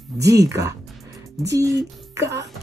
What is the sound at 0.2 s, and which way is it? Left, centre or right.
Speech, centre.